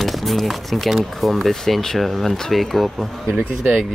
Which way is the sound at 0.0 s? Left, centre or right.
Centre.